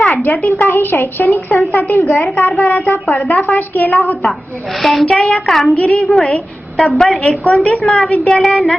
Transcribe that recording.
राज्यातील काही शैक्षणिक संस्थातील गैरकारभाराचा पर्दाफाश केला होता. त्यांच्या या कामगिरीमुळे तब्बल 29 महाविद्यालयांना.